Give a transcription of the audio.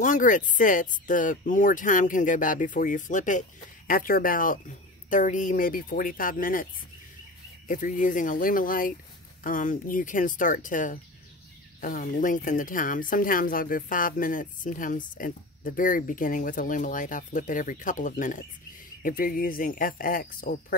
Longer it sits, the more time can go by before you flip it. After about 30, maybe 45 minutes, if you're using Alumilite, you can start to lengthen the time. Sometimes I'll go 5 minutes. Sometimes at the very beginning with Alumilite, I flip it every couple of minutes. If you're using FX or Pro